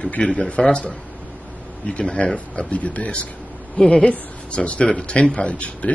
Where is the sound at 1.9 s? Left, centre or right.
Left.